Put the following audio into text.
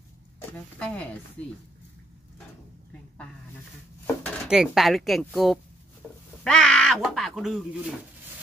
แล้วแต่สิ แกงปลานะคะ แกงปลาหรือแกงกบ ปลา หัวปลาก็ดึงอยู่ดิ